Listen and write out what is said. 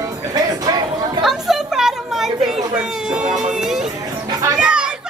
I'm so proud of my baby. Yes!